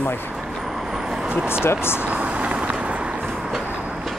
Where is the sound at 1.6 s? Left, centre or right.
Left.